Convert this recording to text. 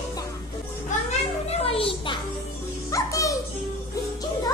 Pongan una bolita. Ok.